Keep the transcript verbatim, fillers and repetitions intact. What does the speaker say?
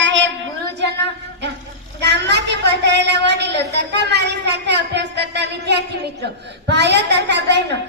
સાહેબ, ગુરુજનો, ગામમાંથી પધારેલા વડીલો તથા મારી સાથે અભ્યાસ કરતા વિદ્યાર્થી મિત્રો, ભાઈઓ તથા બહેનો.